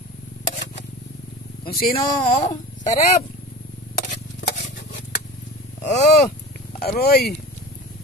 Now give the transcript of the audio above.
Kung sino, oh, sarap. Oh, aroy.